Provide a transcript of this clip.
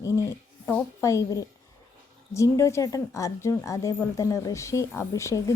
ഇനി ടോപ്പ് 5-ൽ ജിന്റോ ചേട്ടൻ, അർജുൻ, അതേപോലെ തന്നെ ഋഷി, അഭിഷേക്.